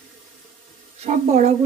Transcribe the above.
সব বড়াগুলো।